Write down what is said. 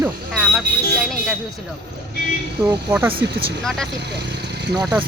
হ্যাঁ, আমার পুলিশ লাইনে ইন্টারভিউ ছিল। তো কটা শিফটে ছিল? 9টা শিফটে। 9টা।